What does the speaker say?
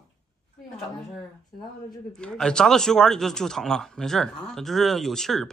那怎么回事啊？谁到了这个别人？哎，扎到血管里就疼了，没事儿，它就是有气儿。